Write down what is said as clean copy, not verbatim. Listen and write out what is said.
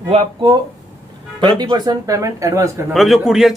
वो आपको 20% payment advance करना मतलब जो कुरियर।